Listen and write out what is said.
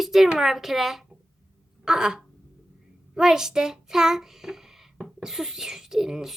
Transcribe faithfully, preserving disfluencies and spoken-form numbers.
Üstlerim var bir kere. Aa. Var işte. Sen sus üstlerin.